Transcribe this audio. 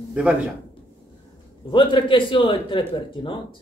Devant les gens. Votre question est très pertinente.